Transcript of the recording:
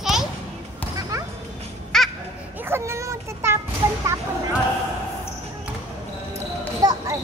Okay? Ah, ikaw na lang magtatapon-tapon na. Doon.